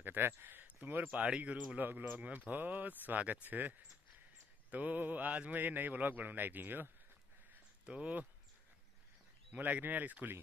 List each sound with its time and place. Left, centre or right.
0.0 s speech: right
7.8 s speech: centre
9.5 s speech: right